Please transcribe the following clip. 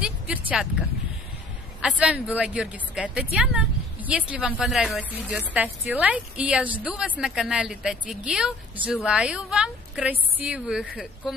В перчатках. А с вами была Георгиевская Татьяна. Если вам понравилось видео, ставьте лайк. И я жду вас на канале Тати Гео. Желаю вам красивых комнат.